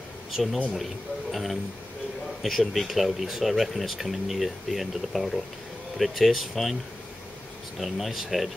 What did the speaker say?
So normally it shouldn't be cloudy, so I reckon it's coming near the end of the barrel. But it tastes fine. It's got a nice head.